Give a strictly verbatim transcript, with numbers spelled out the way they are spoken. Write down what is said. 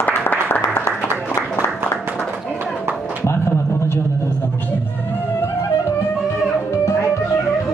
Marhamat, onajonlarimizdan boshlaymiz.